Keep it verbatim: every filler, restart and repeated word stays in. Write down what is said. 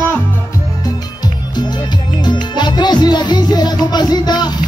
La trece y la quince de la comparsita.